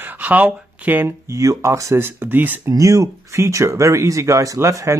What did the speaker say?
How can you access this new feature? Very easy, guys. Left hand